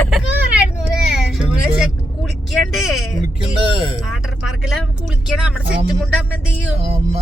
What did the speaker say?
കേറായിരുന്നു അല്ലേ? നമ്മള് കുളിക്കണ്ടേ? കുളിക്കണ്ടേ? വാട്ടർ പാർക്കിൽ കുളിക്കണം. നമ്മുടെ സെറ്റ് മുണ്ട് അമ്മ എന്ത് ചെയ്യും? അമ്മ.